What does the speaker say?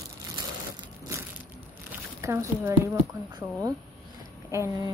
Comes with a remote control and